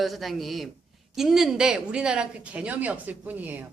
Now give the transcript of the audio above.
사장님. 있는데 우리나라는 그 개념이 없을 뿐이에요.